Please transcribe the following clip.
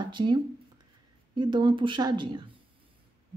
E dou uma puxadinha.